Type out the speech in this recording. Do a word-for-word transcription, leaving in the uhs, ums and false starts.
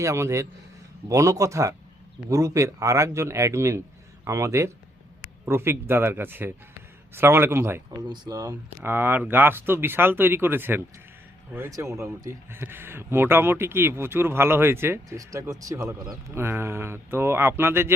আমাদের বনকথা গ্রুপের আর একজন অ্যাডমিন আমাদের রফিক দাদার কাছে। আসসালামু আলাইকুম ভাই। ওয়ালাইকুম সালাম। আর গাছ তো বিশাল তৈরি করেছেন। হয়েছে মোটামুটি। মোটামুটি কি, প্রচুর ভালো হয়েছে। চেষ্টা করছি ভালো করার। আহ, তো আপনাদের যে।